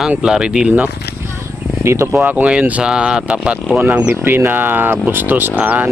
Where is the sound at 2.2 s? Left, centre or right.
Right.